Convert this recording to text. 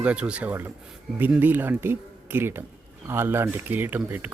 చూసేవాళ్ళం. బింది లాంటి కిరీటం, అలాంటి కిరీటం పెట్టుకు.